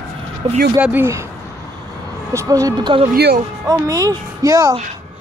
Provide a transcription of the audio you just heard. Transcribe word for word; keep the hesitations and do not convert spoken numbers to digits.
Of you, Gabby. Especially because of you. Oh, me? Yeah.